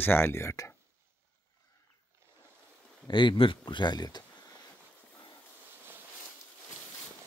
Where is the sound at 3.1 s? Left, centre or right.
Left.